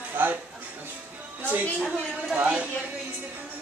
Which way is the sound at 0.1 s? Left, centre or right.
Right.